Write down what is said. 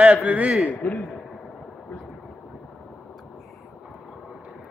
Laughing it is. What is it?